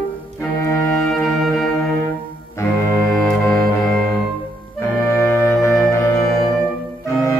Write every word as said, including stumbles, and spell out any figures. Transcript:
(no speech)